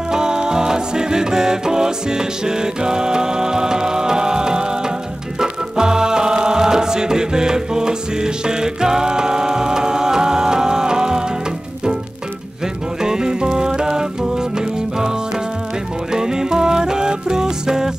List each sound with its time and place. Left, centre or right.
0.1 s music: centre
13.0 s music: centre